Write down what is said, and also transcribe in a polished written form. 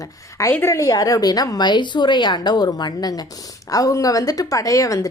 ஹைதர் அலி யார் அப்படின்னா மைசூரை ஆண்ட ஒரு மன்னங்க. அவங்க வந்துட்டு படையை வந்துட்டு